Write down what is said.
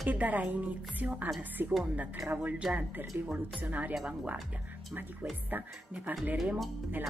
E darà inizio alla seconda travolgente e rivoluzionaria avanguardia, ma di questa ne parleremo nella